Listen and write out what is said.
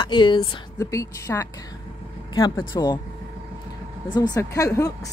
That is the Beach Shack camper tour. There's also coat hooks.